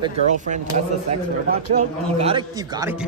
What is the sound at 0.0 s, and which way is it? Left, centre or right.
Speech, right.